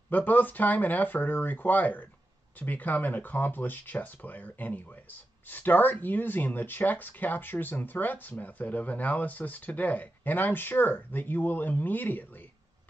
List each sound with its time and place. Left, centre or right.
0.1 s speech: left